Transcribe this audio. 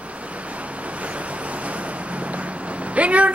In your